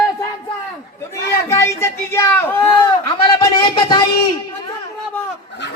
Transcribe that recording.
सांग सांग. तुम्ही एका आईच्या तिघे आहो, आम्हाला पण एकच आई. चंद्रा बाप.